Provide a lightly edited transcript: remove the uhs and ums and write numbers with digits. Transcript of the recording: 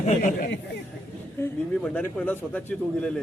मी मी म्हणणारे पहिला स्वतः चित होऊन गेलेले.